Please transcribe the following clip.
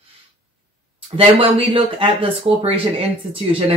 Then when we look at this corporation institution